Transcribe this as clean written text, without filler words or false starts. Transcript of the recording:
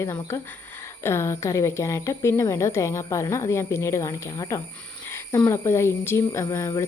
നമുക്ക് കറി വയ്ക്കാനായിട്ട്. പിന്നെ വേണ്ടത് തേങ്ങാപ്പാലാണ്. അത് ഞാൻ പിന്നീട് കാണിക്കാം കേട്ടോ. നമ്മളപ്പോൾ ഇതാ ഇഞ്ചിയും